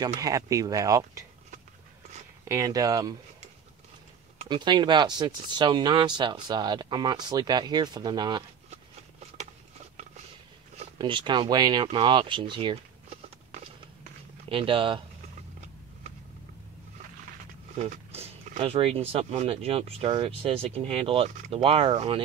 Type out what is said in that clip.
I'm happy about. And I'm thinking about, since it's so nice outside, I might sleep out here for the night. I'm just kind of weighing out my options here. And I was reading something on that Jumpstarter. It says it can handle up the wire on it.